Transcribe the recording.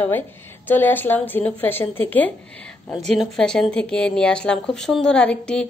সবাই চলে আসলাম ঝিনুক ফ্যাশন থেকে। ঝিনুক ফ্যাশন থেকে নিয়ে আসলাম খুব সুন্দর আরেকটি।